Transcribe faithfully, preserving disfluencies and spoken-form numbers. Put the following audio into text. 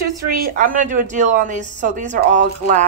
Two, three, I'm gonna do a deal on these. So these are all glass.